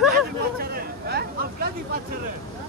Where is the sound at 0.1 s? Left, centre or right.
Right.